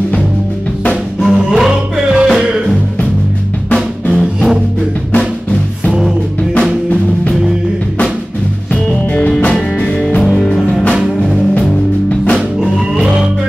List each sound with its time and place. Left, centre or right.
1.2 s music: centre
5.1 s drum: left
9.4 s music: left
12.4 s music: centre